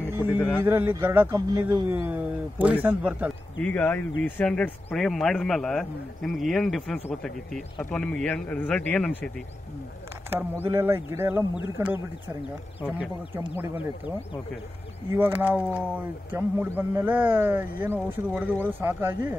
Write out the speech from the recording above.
ಕೊಟ್ಟಿದ್ದೀರಾ? ಇದರಲ್ಲಿ ಗರುಡ ಕಂಪ್ನಿದು ಪೊಲೀಸ್ ಅಂತ ಬರ್ತಲ್ಲ. ಈಗ ಇದು VC 100 spray ಮಾಡಿದ್ಮೇಲೆ ನಿಮ್ಗೆ ಏನು ಡಿಫ್ರೆನ್ಸ್ ಗೊತ್ತಾಗೈತಿ ಅಥವಾ ನಿಮ್ಗೆ ಏನು ರಿಸಲ್ಟ್ ಏನು ಅನ್ಸೈತಿ? ಸರ್, ಮೊದಲೆಲ್ಲ ಈ ಗಿಡ ಎಲ್ಲ ಮುದ್ರಿಕೊಂಡು ಹೋಗ್ಬಿಟ್ಟಿತ್ತು ಸರ್. ಹಿಂಗ ಕೆಂಪು ಕೆಂಪು ಮುಡಿ ಬಂದಿತ್ತು. ಇವಾಗ ನಾವು ಕೆಂಪು ಮುಡಿ ಬಂದ್ಮೇಲೆ ಏನು ಔಷಧಿ ಹೊಡೆದು ಹೊಡೆದು ಸಾಕಾಗಿ.